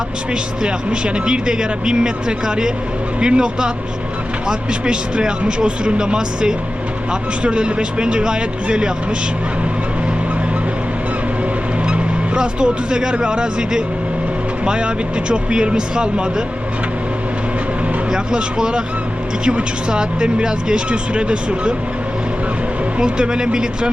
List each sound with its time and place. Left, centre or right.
0.6 s speech: right
11.9 s speech: right
18.1 s speech: centre
23.0 s speech: right